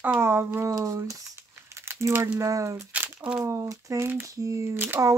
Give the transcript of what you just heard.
Oh, Rose, you are loved. Oh, thank you. Oh,